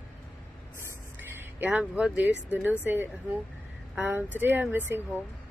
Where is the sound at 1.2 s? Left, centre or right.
Right.